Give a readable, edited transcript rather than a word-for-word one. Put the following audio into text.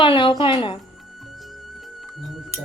না, ও খায় না।